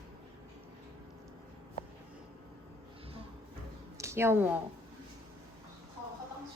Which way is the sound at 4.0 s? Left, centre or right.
Centre.